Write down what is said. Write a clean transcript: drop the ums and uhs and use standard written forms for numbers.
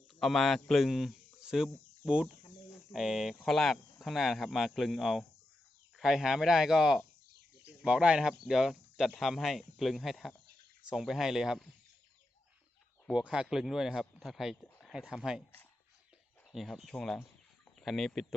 เอามากลึงซื้อบูท ไอ้ข้อลากข้างหน้านะครับ มากลึงเอา ใครหาไม่ได้ก็ บอกได้นะครับ เดี๋ยวจัดทำให้กลึงให้ ส่งไปให้เลยครับ บวกค่ากลึงด้วยนะครับ ถ้าใครให้ทำให้ นี่ครับช่วงหลัง คันนี้ปิด